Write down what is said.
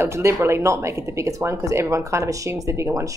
They'll deliberately not make it the biggest one because everyone kind of assumes the bigger one.